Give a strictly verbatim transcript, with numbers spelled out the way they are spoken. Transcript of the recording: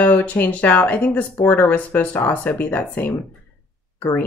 Changed out. I think this border was supposed to also be that same green.